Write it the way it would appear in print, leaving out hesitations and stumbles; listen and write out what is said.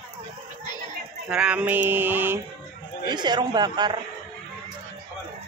Rame. Ini sik rong bakar.